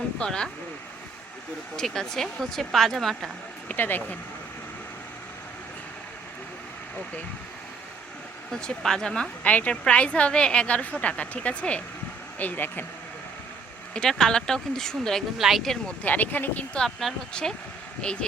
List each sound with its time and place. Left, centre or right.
0.2 s a woman's voice: centre
1.7 s speech: centre
3.7 s speech: left
8.6 s a woman's voice: centre; by 12.8 s left
13.9 s a woman's voice: centre
16.0 s speech: left
16.7 s a woman's voice: centre